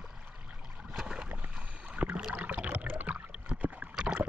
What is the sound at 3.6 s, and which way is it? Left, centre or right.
Rowboat, right.